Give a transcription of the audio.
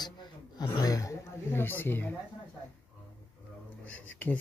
Abaya. You see. You can.